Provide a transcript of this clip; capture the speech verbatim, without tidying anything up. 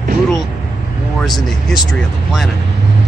Brutal wars in the history of the planet.